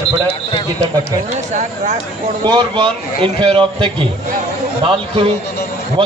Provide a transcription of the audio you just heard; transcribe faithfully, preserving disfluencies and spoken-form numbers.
Teggi ತಂಡಕ್ಕೆ. Four one in favour of Teggi. ನಾಲ್ಕು.